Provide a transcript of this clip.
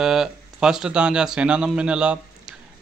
First توهان جا سينانم ڏنل آ.